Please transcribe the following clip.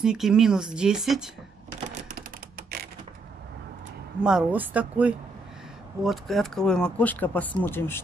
Минус 10. Мороз такой. Вот, откроем окошко, посмотрим, что.